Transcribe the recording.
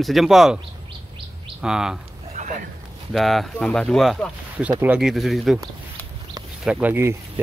Sejempol. Nah, udah nambah dua. Itu satu lagi itu di situ. Strike lagi.